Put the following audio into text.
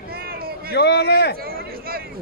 Jole!